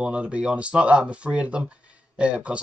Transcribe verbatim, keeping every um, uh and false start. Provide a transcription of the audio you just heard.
To be honest. Not that I'm afraid of them, uh, because.